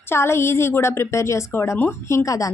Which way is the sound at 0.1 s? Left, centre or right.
Left.